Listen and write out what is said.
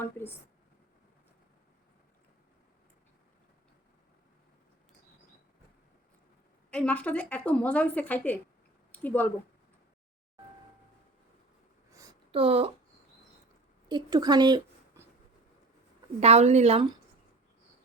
Piece. এই মাছটা যে এত মজা হয়েছে খাইতে, কি বলবো। তো একটুখানি ডাউল নিলাম।